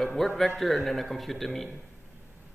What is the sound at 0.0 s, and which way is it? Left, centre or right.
A man's voice, centre.